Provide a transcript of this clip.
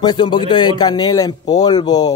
Puesto un poquito de canela en polvo.